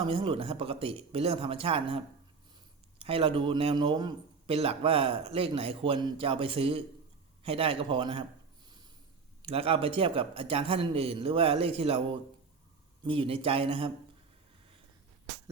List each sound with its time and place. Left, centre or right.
0.0 s a man's voice: right
9.4 s a man's voice: right